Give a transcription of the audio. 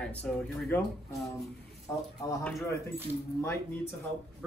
All right, so here we go. Alejandro, I think you might need to help.